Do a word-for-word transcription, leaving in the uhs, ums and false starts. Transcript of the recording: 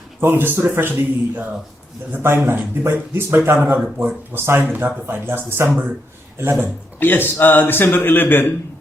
Kong, just to refresh the, uh, the, the timeline, the bi- this bicameral report was signed and ratified last December eleventh. Yes, uh, December eleven.